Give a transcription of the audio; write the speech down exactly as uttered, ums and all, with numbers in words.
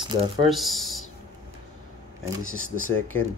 The first, and this is the second.